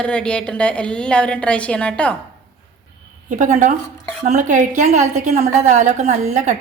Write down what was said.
Ready ആയിട്ടുണ്ട്. എല്ലാവരും try ചെയ്യണം കേട്ടോ. ഇപ്പോൾ കണ്ടോ, നമ്മൾ കഴിക്കാൻ കാലത്തേക്ക് നമ്മുടെ ദാലൊക്കെ നല്ല.